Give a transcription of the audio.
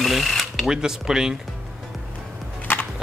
With the spring.